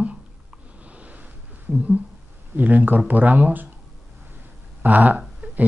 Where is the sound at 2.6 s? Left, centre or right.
Right.